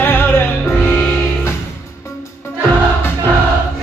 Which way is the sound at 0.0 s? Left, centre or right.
Left.